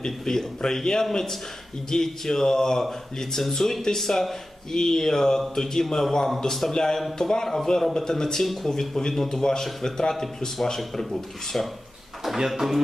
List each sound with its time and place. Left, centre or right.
0.0 s a man's voice: centre
7.4 s a man's voice: centre
7.9 s a man's voice: centre
12.5 s speech: centre